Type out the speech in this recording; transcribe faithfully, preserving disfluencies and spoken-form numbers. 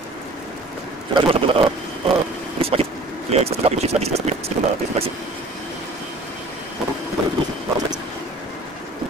Также можно было вынести пакет для экспресс и получить на десять мест скидку на поездку такси.